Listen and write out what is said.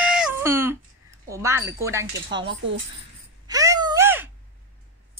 โอ้บ้านหรือโกดังเก็บของวะกู